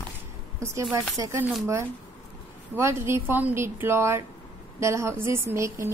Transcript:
उसके बाद second number, what reform did Lord Dalhousie make in